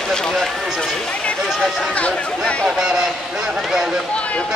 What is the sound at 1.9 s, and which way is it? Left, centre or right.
Speech, left.